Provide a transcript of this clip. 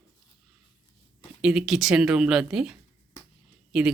ఇది కిచెన్ రూమ్లోది. ఇది.